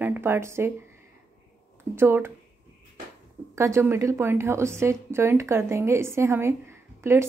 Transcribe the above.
Front part से जोड़ का जो मिडिल पॉइंट है उससे जॉइंट कर देंगे। इससे हमें प्लेट।